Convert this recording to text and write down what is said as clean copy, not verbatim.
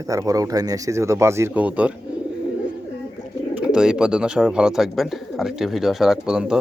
তারপরে উঠাই নিয়ে আসছি, যেহেতু বাজির কবুতর। তো এই পর্যন্ত সবাই ভালো থাকবেন, আরেকটি ভিডিও আসার আগ পর্যন্ত।